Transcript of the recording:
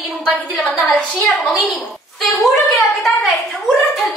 En un paquete y la mandaba a la China como mínimo. Seguro que la petarda esta burra hasta el